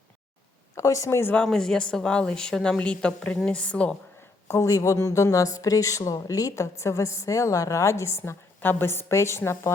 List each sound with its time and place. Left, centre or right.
0.8 s a woman's voice: left
1.4 s speech: centre
4.4 s a woman's voice: left